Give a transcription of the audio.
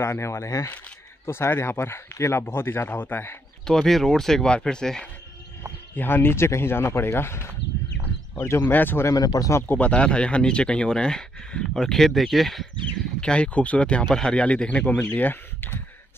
आने वाले हैं, तो शायद यहाँ पर केला बहुत ही ज़्यादा होता है। तो अभी रोड से एक बार फिर से यहाँ नीचे कहीं जाना पड़ेगा। और जो मैच हो रहे हैं, मैंने परसों आपको बताया था, यहाँ नीचे कहीं हो रहे हैं। और खेत देखिए क्या ही खूबसूरत यहाँ पर हरियाली देखने को मिल रही है।